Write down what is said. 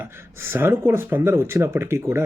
సానుకూల స్పందన వచ్చినప్పటికీ కూడా.